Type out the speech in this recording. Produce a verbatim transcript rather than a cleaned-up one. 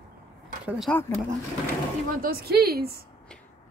That's what they're talking about. You want those keys?